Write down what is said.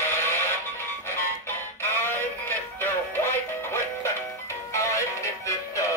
I'm Mr. White Christmas. I'm Mr. Snow.